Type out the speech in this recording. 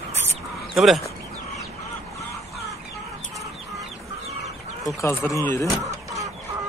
Gel buraya. O kazların yeri.